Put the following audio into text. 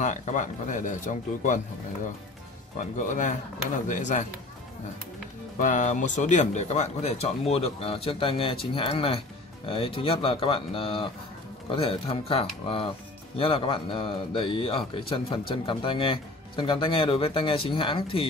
Lại các bạn có thể để trong túi quần hoặc là rồi các bạn gỡ ra rất là dễ dàng. Và một số điểm để các bạn có thể chọn mua được chiếc tai nghe chính hãng này. Đấy, thứ nhất là các bạn có thể tham khảo là, nhất là các bạn để ý ở cái phần chân cắm tai nghe. Chân cắm tai nghe đối với tai nghe chính hãng thì